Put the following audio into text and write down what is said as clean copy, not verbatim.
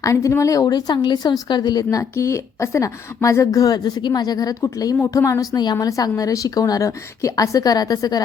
आणि तिने मला एवढे चांगले संस्कार दिलेत ना की असं ना माझं घर, जसं की माझ्या घरात कुठलंही मोठं माणूस नाही आम्हाला सांगणारं, शिकवणारं की असं करा, तसं करा.